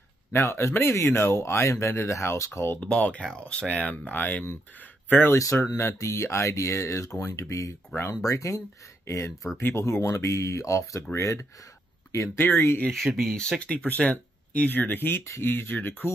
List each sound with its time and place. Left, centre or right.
0.3 s speech: left
2.8 s speech: centre
5.3 s speech: left
12.9 s speech: centre
13.4 s speech: centre; by 16.1 s left